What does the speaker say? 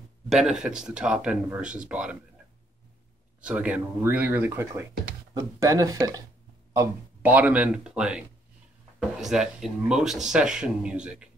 Benefits the top end versus bottom end. So again, really, really quickly, the benefit of bottom end playing is that in most session music,